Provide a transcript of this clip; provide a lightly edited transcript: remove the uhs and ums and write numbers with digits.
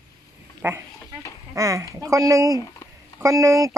ไป คนหนึ่งคนหนึ่ง